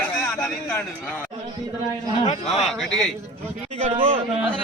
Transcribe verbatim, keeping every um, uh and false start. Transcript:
గట్టిగా.